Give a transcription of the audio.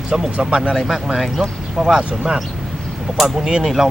สมบุกสมบันอะไรมากมายเนาะเพราะว่าส่วนมาก อุปกรณ์พวกนี้นี่เรา